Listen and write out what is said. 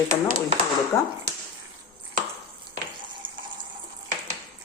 ഒന്ന് ഒഴിച്ചു കൊടുക്കാം.